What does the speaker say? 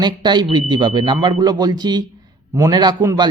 অনেকটাই বৃদ্ধি পাবে। নাম্বারগুলো বলছি, মনে রাখুন বা।